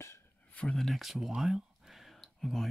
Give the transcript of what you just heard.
for the next while, I'm going.